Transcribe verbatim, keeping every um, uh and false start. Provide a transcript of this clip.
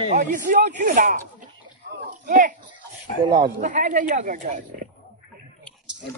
啊，你是要去的，对。这辣子。还在一个这。